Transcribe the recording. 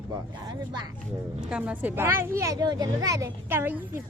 บาท กำละ10 บาท เออ กำละ10 บาท ได้พี่ใหญ่เดินจะลดได้เลยกำละ20